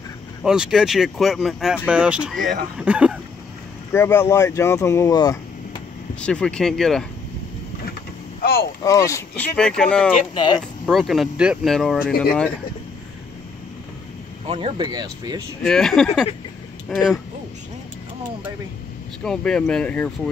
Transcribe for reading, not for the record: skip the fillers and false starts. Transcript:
On sketchy equipment at best. Yeah. Grab that light, Jonathan. We'll see if we can't get a. Oh, speaking of, we've broken a dip net already tonight. On your big ass fish. Yeah. Yeah. Oh, snap. Come on, baby. It's gonna be a minute here before we